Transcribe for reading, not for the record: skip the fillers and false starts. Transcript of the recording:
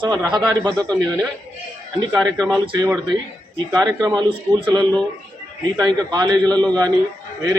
రహదారి భద్రత మీదనే అన్ని కార్యక్రమాలు చేయబడతాయి. ఈ కార్యక్రమాలు స్కూల్స్లలో, మిగతా ఇంకా కాలేజీలలో కానీ వేరే.